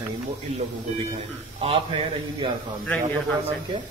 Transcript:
वो इन लोगों को दिखाएं। आप हैं रहीम यार खान, आपका पूरा नाम क्या है?